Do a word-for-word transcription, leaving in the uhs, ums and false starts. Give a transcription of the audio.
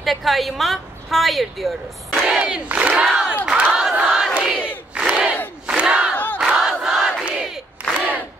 Kayyıma hayır diyoruz. Jin, Jiyan, Azadi! Jin, Jiyan, Azadi! Jin.